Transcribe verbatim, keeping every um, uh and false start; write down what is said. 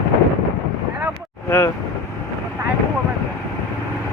เออ ตายคู่มัน